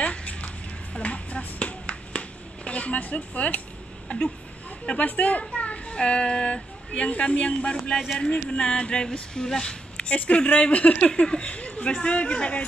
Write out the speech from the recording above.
Alamak, keras. Kita kasi masuk first. Aduh. Lepas tu, yang kami yang baru belajar ni guna driver screw lah. Eh, screwdriver. Lepas tu kita akan